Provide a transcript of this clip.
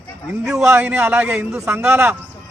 హిందూ వాహిని అలాగే హిందూ సంఘాల